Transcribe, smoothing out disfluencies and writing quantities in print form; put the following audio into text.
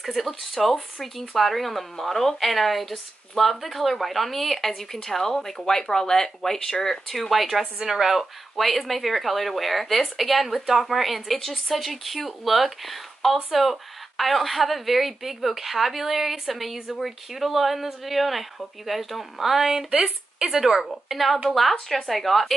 Because it looked so freaking flattering on the model, and I just love the color white on me, as you can tell. Like a white bralette, white shirt, two white dresses in a row. White is my favorite color to wear. This, again, with Doc Martens, it's just such a cute look. Also, I don't have a very big vocabulary, so I may use the word cute a lot in this video, and I hope you guys don't mind. This is adorable. And now the last dress I got